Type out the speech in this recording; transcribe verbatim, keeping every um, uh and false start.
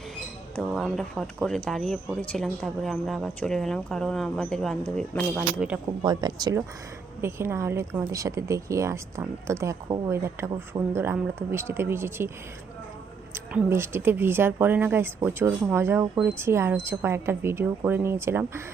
তো আমরা ফট করে দাঁড়িয়ে পড়েছিলাম, তারপরে আমরা আবার চলে গেলাম, কারণ আমাদের বান্ধবী মানে বান্ধবীটা খুব ভয় পাচ্ছিলো দেখে, না হলে তোমাদের সাথে দেখিয়ে আসতাম। তো দেখো ওয়েদারটা খুব সুন্দর, আমরা তো বৃষ্টিতে ভিজেছি। বৃষ্টিতে ভিজার পরে না গাইস প্রচুর মজাও করেছি, আর হচ্ছে কয়েকটা ভিডিও করে নিয়েছিলাম।